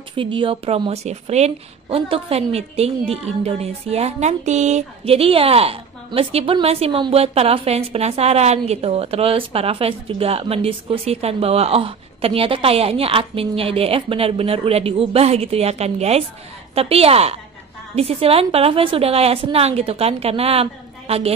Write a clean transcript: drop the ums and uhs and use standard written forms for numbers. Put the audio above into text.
Video promosi Freen untuk fan meeting di Indonesia nanti. Jadi ya meskipun masih membuat para fans penasaran gitu, terus para fans juga mendiskusikan bahwa oh ternyata kayaknya adminnya IDF benar-benar udah diubah gitu ya kan guys. Tapi ya di sisi lain para fans sudah kayak senang gitu kan, karena AGS.